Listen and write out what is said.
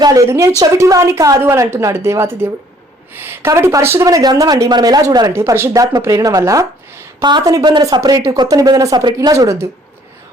లేదు, నేను చెవిటివాని కాదు అని అంటున్నాడు దేవాతి దేవుడు. కాబట్టి పరిశుద్ధమైన గ్రంథం అండి. మనం ఎలా చూడాలంటే పరిశుద్ధాత్మ ప్రేరణ వల్ల పాత నిబంధన సపరేట్, కొత్త నిబంధన సపరేట్ ఇలా చూడొద్దు.